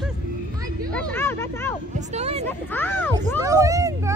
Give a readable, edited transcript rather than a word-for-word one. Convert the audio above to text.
That's out. That's out. It's still in. That's out, bro. It's still in, bro.